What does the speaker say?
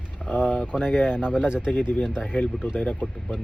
ಕೊನೆಗೆ ನಾವೆಲ್ಲ ಜೊತೆಗಿದ್ದೀವಿ ಅಂತ ಹೇಳಿಬಿಟ್ಟು ಧೈರ್ಯ ಕೊಟ್ಟು ಬಂದು.